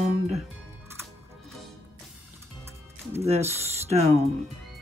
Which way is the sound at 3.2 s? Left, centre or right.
Centre.